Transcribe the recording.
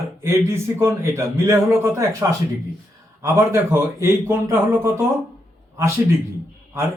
ADC কোণ এটা মিলে হলো কত? 180 ডিগ্রি। আবার দেখো এই কোণটা হলো কত? 80 ডিগ্রি। আর